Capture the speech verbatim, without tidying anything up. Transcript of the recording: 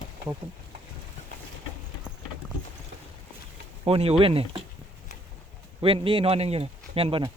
โอ้เพิ่น โอ้นี่เว้นนี่ เว้นมีนอนหนึงอยู่นี่แม่นบ่น่ะ?